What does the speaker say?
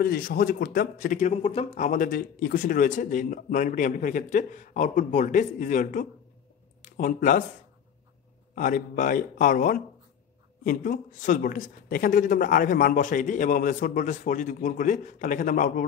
যদি সহজে করতাম, সেটা কীরকম করতাম? আমাদের যে ইকুয়েশনটি রয়েছে যে নন ইনভার্টিং অ্যাম্পলিফায়ারের ক্ষেত্রে output voltage is equal to 1 plus RF by R1 into source voltage। এখান থেকে যদি আমরা RF এর মান বসাই দিই এবং আমাদের সোর্স ভোল্টেজ 4 যদি গুণ করে দিই, তাহলে এখানে আমরা আউটপুট।